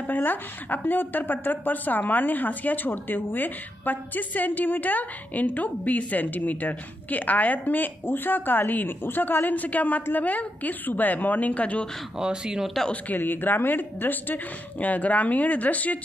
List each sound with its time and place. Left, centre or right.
0.0 s speech: left
12.2 s speech: centre
12.9 s speech: left